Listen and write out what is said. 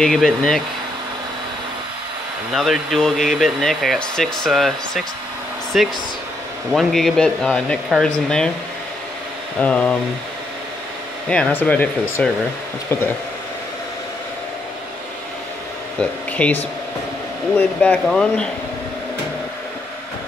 Gigabit NIC. Another dual gigabit NIC. I got six 1 gigabit NIC cards in there. Yeah, and that's about it for the server. Let's put the case lid back on.